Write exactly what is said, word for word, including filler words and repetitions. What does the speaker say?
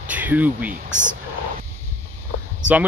Two weeks. So I'm